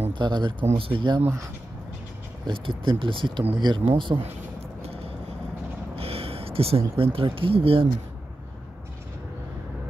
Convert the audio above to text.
Preguntar a ver cómo se llama este templecito muy hermoso que se encuentra aquí. Vean.